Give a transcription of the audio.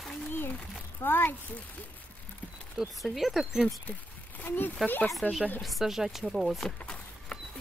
Они пальчики. Тут советы, в принципе, как посажать розы.